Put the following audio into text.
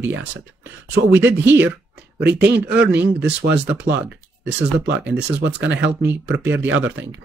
The asset. So what we did here, retained earning, this was the plug. This is the plug, and this is what's going to help me prepare the other thing.